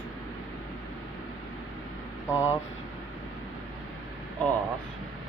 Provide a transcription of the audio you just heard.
Off, off.